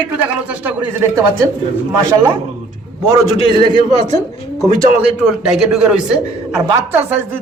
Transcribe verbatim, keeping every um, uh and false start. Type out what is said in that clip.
একটু দেখানোর চেষ্টা করি, এই যে দেখতে পাচ্ছেন মাশাআল্লাহ বড় জুটি, এই যে দেখতে পাচ্ছেন খুবই চমৎকার, একটু ডাইকে ঢুকে রয়েছে। আর বাচ্চার সাইজ।